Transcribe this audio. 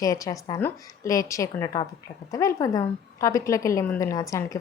Share చేస్తాను. Late చేయకుండా టాపిక్లోకి అయితే వెళ్ళిపోదాం. టాపిక్లోకి వెళ్ళే ముందు నా ఛానల్కి